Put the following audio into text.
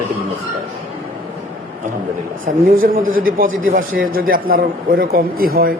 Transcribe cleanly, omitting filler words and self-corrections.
বিন্যস্ত। আলহামদুলিল্লাহ। স্যার, নিউজের মধ্যে যদি পজিটিভ আসে, যদি আপনার ওইরকম ই হয়।